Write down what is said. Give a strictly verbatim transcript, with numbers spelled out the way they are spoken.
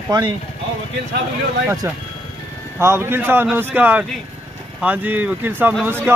पानी। वकील साहब। अच्छा हाँ वकील साहब नमस्कार। हाँ जी वकील साहब नमस्कार।